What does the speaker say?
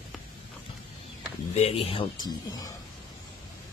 Very healthy.